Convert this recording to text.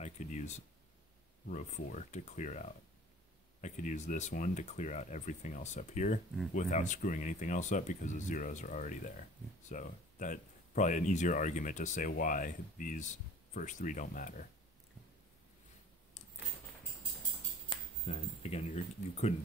I could use row 4 to clear out. I could use this one to clear out everything else up here without screwing anything else up because the zeros are already there. So that probably an easier argument to say why these first three don't matter. And again, you couldn't